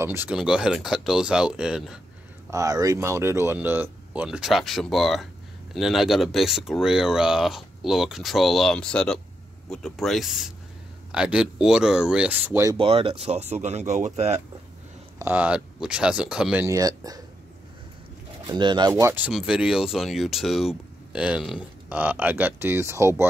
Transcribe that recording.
I'm just gonna go ahead and cut those out and remount it on the traction bar. And then I got a basic rear lower control arm set up with the brace. I did order a rear sway bar that's also gonna go with that, which hasn't come in yet. And then I watched some videos on YouTube, and I got these Hobart.